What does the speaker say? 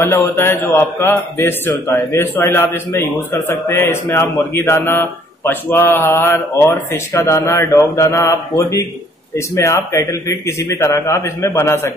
वाला होता है जो आपका वेस्ट होता है, वेस्ट ऑयल आप इसमें यूज कर सकते हैं। इसमें आप मुर्गी दाना, पशु आहार और फिश का दाना, डॉग दाना, आप कोई भी इसमें आप कैटल फीड किसी भी तरह का आप इसमें बना सकते हैं।